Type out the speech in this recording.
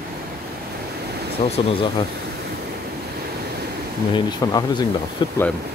Das ist auch so eine Sache, die man hier nicht vernachlässigen darf. Fit bleiben.